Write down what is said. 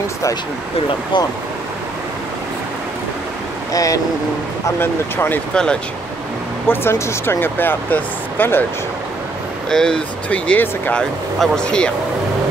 Station, Hua Lamphong. And I'm in the Chinese village. What's interesting about this village is 2 years ago I was here.